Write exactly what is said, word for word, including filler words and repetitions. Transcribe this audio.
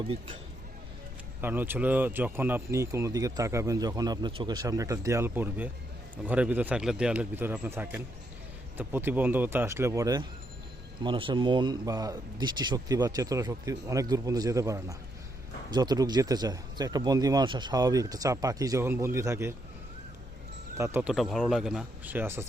স্বাভাবিক। কারণ হচ্ছিল, যখন আপনি কোনো দিকে তাকাবেন, যখন আপনার চোখের সামনে একটা দেয়াল পড়বে, ঘরের ভিতরে থাকলে দেয়ালের ভিতরে আপনি থাকেন, তো প্রতিবন্ধকতা আসলে পরে মানুষের মন বা দৃষ্টিশক্তি বা চেতনা শক্তি অনেক দূর পর্যন্ত যেতে পারে না, যতটুকু যেতে চায়। তো একটা বন্দি মানুষ স্বাভাবিক, একটা চা পাখি যখন বন্দি থাকে তার ততটা ভালো লাগে না, সে আস্তে আস্তে।